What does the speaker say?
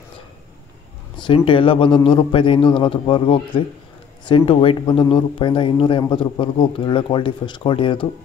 Scent ಎಲ್ಲ ಬಂದು 100 ರೂಪಾಯಿಂದ 240 ರೂಪಾಯಿವರೆಗೂ ಹೋಗ್ತದೆ. ಸೆಂಟು ವೈಟ್ ಬಂದು 100 ರೂಪಾಯಿಂದ 280 ರೂಪಾಯಿವರೆಗೂ ಹೋಗ್ತದೆ. ಒಳ್ಳೆ quality, first quality ಇರೋದು.